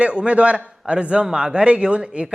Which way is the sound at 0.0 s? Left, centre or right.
Right.